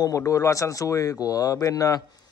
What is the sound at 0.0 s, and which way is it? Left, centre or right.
Speech, left.